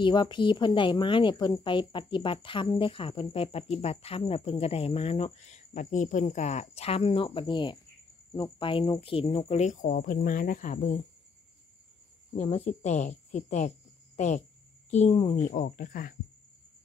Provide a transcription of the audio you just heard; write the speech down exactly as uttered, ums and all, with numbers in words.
ที่ว่าพี่เพิ่นได้มาเนี่ยเพิ่นไปปฏิบัติธรรมเด้อค่ะเพิ่นไปปฏิบัติธรรมแล้วเพิ่นก็ได้มาเนาะบัดนี้เพิ่นก็ช้ำเนาะบัดนี้ นกไปนกเห็นนกก็เลยขอเพิ่นมานะคะเบิ่ง เนี่ยมันสิแตกสิแตกแตกกิ่งหมู่นี้ออกนะคะ